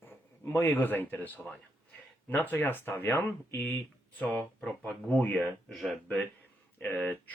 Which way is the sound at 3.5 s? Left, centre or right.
Left.